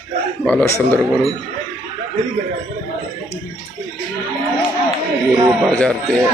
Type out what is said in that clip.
ভালো সুন্দর গরু। গরুর বাজারতে।